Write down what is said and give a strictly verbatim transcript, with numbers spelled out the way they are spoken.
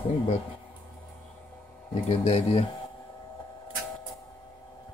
But you get the idea.